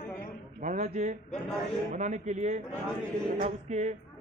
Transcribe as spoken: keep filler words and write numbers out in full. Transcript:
गणराज्य बनाने के लिए तथा उसके।